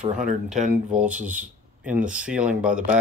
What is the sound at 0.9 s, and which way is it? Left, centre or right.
Speech, centre.